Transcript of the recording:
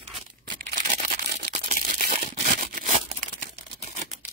(no speech)